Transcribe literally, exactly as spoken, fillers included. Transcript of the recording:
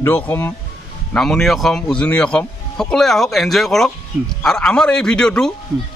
অসম, নামনি অসম, উজনি অসম, সকলোৱে আহক, এনজয় কৰক। আৰু আমাৰ এই ভিডিঅ'টো।